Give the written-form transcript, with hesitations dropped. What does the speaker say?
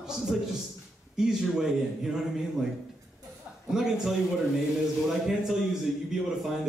Just ease your way in, you know what I mean? Like, I'm not going to tell you what her name is, but what I can tell you is that you'd be able to find